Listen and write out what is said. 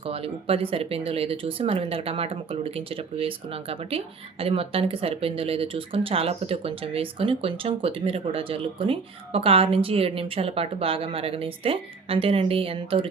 ఉప్పు అది సరిపోయిందో లేదో చూసి, మనం ఇందాక టమాటా ముక్కలు ఉడికించేటప్పుడు వేసుకున్నాం కాబట్టి అది మొత్తానికి సరిపోయిందో లేదో చూసుకొని, చాలా పోతే కొంచెం వేసుకొని, కొంచెం కొత్తిమీర కూడా జల్లుకొని ఒక 6 నుంచి 7 నిమిషాల పాటు బాగా మరగనిస్తే అంతేనండి. ఎంతో.